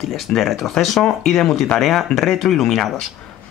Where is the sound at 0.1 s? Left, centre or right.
Centre.